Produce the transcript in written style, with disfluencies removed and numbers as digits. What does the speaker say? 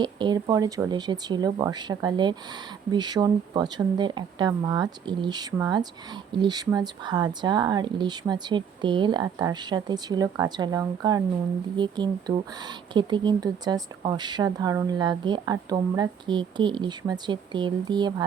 এরপরে চলে এসেছিলো বর্ষাকালের ভীষণ পছন্দের একটা মাছ, ইলিশ মাছ। ইলিশ মাছ ভাজা আর ইলিশ মাছের তেল, আর তার সাথে ছিল কাঁচা লঙ্কা আর নুন দিয়ে কিন্তু খেতে কিন্তু জাস্ট অসাধারণ লাগে। আর তোমরা কে কে ইলিশ মাছের তেল দিয়ে ভাত